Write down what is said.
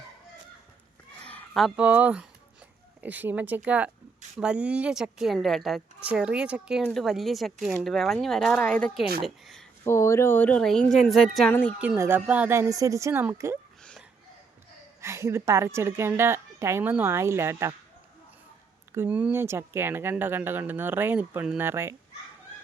അപ്പോൾ ശീമച്ചക്ക വലിയ ചക്കയുണ്ട് കേട്ടോ, ചെറിയ ചക്കയുണ്ട്, വലിയ ചക്കയുണ്ട്, വിളഞ്ഞ് വരാറായതൊക്കെയുണ്ട്. അപ്പോൾ ഓരോ ഓരോ റേഞ്ച് അനുസരിച്ചാണ് നിൽക്കുന്നത്. അപ്പോൾ അതനുസരിച്ച് നമുക്ക് ഇത് പറിച്ചെടുക്കേണ്ട ടൈമൊന്നും ആയില്ല കേട്ടോ. കുഞ്ഞു ചക്കയാണ്, കണ്ടോ കണ്ടോ കണ്ടോ, നിറയെ നിൽപ്പുണ്ട്, നിറയെ.